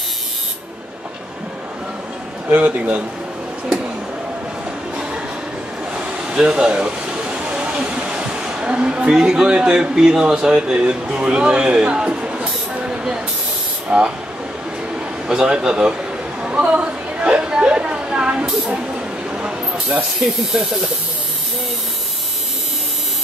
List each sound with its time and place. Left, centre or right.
2.5 s a man's voice: right
5.9 s a sound: centre
13.8 s speech: centre
15.2 s a man's voice: centre
16.4 s a sound: right
19.9 s a man's voice: centre